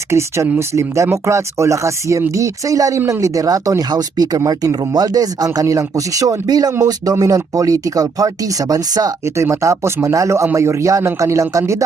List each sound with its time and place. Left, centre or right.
0.1 s speech: right
9.2 s speech: right